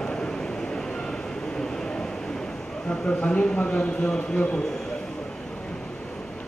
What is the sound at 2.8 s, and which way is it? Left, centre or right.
A man's voice, left.